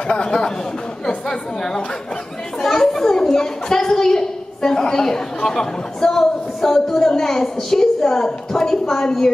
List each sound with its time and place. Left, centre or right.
0.1 s a child's voice: centre